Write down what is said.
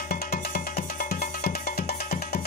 (no speech)